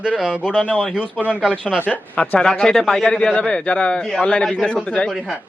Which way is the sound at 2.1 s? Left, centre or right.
Centre.